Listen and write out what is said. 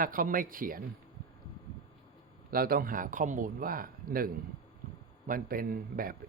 เขาไม่เขียน เราต้องหาข้อมูลว่า 1. มันเป็นแบบ